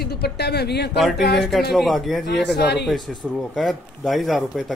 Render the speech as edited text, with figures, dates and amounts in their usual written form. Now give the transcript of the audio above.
दुपट्टा में भी है, party wear catalogue आ गया जी, 1000 रुपए से शुरू होकर 2500 रुपए तक।